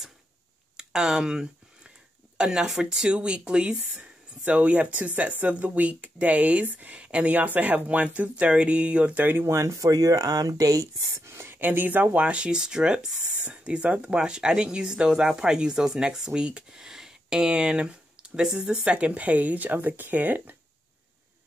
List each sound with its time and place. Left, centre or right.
0.7 s a sound: centre
2.3 s speech: centre
9.2 s speech: right
9.5 s speech: right
11.1 s speech: right
11.5 s speech: right; by 13.1 s centre
13.4 s speech: right
18.9 s speech: right